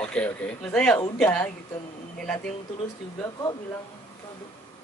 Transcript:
Oke. Maksudnya ya udah gitu, ya nothing to lose juga kok bilang produk.